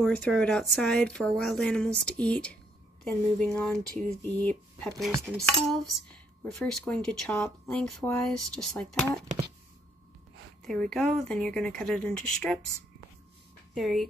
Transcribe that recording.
Or throw it outside for wild animals to eat. Then moving on to the peppers themselves, we're first going to chop lengthwise, just like that. There we go. Then you're going to cut it into strips. There you